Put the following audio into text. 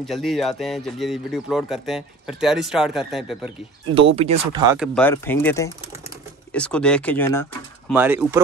जल्दी जाते हैं, जल्दी जल्दी वीडियो अपलोड करते हैं, फिर तैयारी स्टार्ट करते हैं पेपर की। दो पिजन्स उठा के बाहर फेंक देते हैं। इसको देख के जो है ना हमारे ऊपर।